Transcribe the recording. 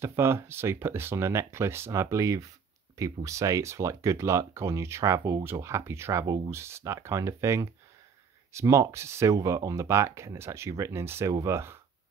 So you put this on a necklace, and I believe people say it's for like good luck on your travels or happy travels, that kind of thing. It's marked silver on the back, and it's actually written in silver.